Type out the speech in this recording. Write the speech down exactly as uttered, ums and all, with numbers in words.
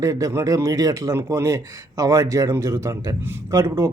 డెఫినెట్గా మీడియేటర్లు అనుకొని అవాయిడ్ చేయడం జరుగుతుంటాయి. కాబట్టి ఇప్పుడు.